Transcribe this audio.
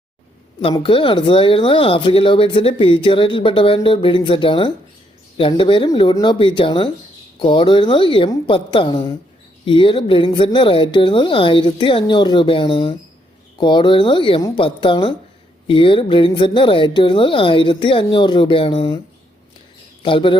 നമുക്ക് അടുത്തതായി വരുന്നത് African love ബേഡ്സിന്റെ peach വെറൈറ്റിയിൽപ്പെട്ട band breeding സെറ്റാണ്. രണ്ടുപേരും ലൂട്ടിനോ പീച്ചാണ്. കോഡ് വരുന്നത് M10 ആണ്. ഈ ഒരു ബ്രീഡിംഗ് സെറ്റിന് റേറ്റ് വരുന്നത് 1500 രൂപയാണ്. കോഡ് വരുന്നത് M10 ആണ്. ഈ ഒരു ബ്രീഡിംഗ് സെറ്റിന് റേറ്റ് വരുന്നത് 1500 രൂപയാണ്. താല്പര്യം.